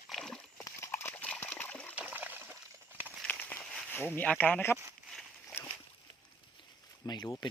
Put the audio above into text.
โอ้มีอาการนะครับ ไม่รู้เป็น